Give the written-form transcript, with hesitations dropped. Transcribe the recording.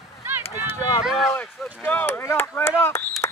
Nice job, Alex. Let's go. Right up, right up.